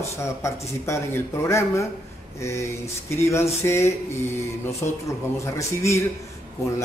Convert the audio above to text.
A participar en el programa, inscríbanse y nosotros los vamos a recibir con la